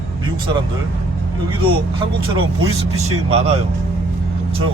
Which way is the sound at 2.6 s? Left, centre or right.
Right.